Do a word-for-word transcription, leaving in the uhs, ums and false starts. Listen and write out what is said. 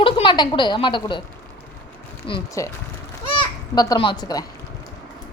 கொடுக்க மாட்டேன், கொடு, அம்மாட்ட கொடு. ம் சரி, பத்திரமா வச்சுக்கிறேன்.